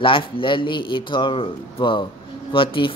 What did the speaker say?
Life Lily Itorbo, 40.